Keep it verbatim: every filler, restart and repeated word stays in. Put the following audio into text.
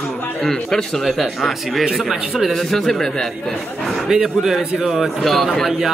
Mm, però ci sono le tette. Ah, si vede. Ci sono, ma ci sono le tette. Ci sono sempre le tette. Vedi appunto che è vestito tutta una maglia.